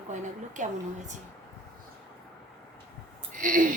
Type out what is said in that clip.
গয়নাগুলো কেমন হয়েছে।